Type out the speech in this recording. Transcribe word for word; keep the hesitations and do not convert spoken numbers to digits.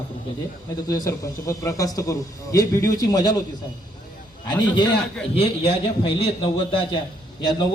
रुपये दे, नाही तर तुझे सरपंच पद बरखास्त करू. हे बीडीओची मजाल होती साहेब. आणि हे हे या ज्या फायली आहेत नव्वद दहाच्या, या नव्वद.